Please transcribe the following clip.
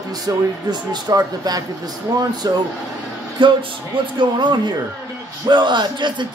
So we just restart the back of this one. So, Coach, what's going on here? Well, just a